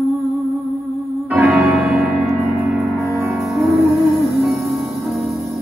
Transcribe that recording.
(no speech)